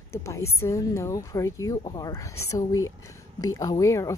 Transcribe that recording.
The bison know where you are, so we be aware of.